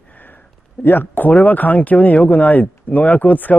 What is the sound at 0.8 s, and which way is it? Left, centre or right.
A man's voice, left.